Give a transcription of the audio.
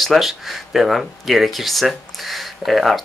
Demem gerekirse artık.